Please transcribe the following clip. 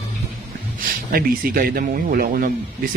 Ay, busy kayo na mo. Wala ko nag-busy.